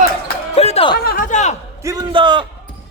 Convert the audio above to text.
걸렸다. 가자 가자. 뒤분다.